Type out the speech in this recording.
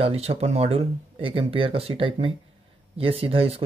4056 module 1 ampere का सी type में, ये सीधा इसको।